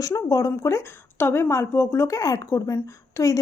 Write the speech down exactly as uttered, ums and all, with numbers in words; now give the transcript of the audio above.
গরম করে তবে মালপোয়াগুলোকে অ্যাড করবেন। তো এই।